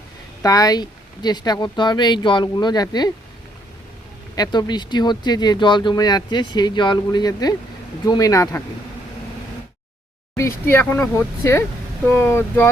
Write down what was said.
তাই চেষ্টা করতে হবে এই জলগুলো যাতে, এত বৃষ্টি হচ্ছে যে জল জমে যাচ্ছে, সেই জলগুলি যাতে জমে না থাকে। বৃষ্টি এখনও হচ্ছে, তো জল।